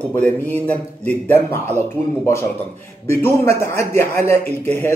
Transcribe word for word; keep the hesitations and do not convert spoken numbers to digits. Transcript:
كوبالامين للدم على طول مباشرة بدون ما تعدي على الجهاز.